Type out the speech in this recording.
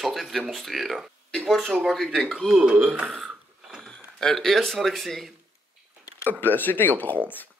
Ik zal het even demonstreren. Ik word zo wakker, ik denk... En het eerste wat ik zie, een plastic ding op de grond.